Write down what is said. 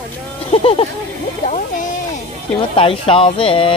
Chỉ mất tay sao thế.